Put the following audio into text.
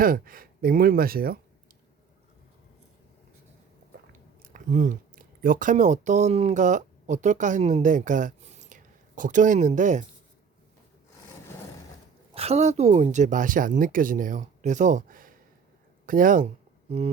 맹물 맛이에요. 역하면 어떨까 했는데, 그러니까 걱정했는데 하나도 이제 맛이 안 느껴지네요. 그래서 그냥.